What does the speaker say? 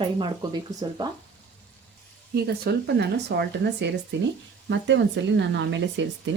Fry ಮಾಡ್ಕೋಬೇಕು ಸ್ವಲ್ಪ. ಈಗ ಸ್ವಲ್ಪ ನಾನು ಸಾಲ್ಟನ್ನು ಸೇರಿಸ್ತೀನಿ, ಮತ್ತೆ ಒಂದ್ಸಲಿ ನಾನು ಆಮೇಲೆ ಸೇರಿಸ್ತೀನಿ.